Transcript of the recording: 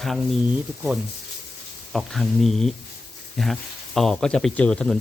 ทางนี้ทุกคน ออกทางนี้ นะฮะออกก็จะไปเจอถนน